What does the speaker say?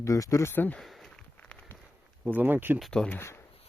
Dövüştürürsen o zaman kin tutarlar.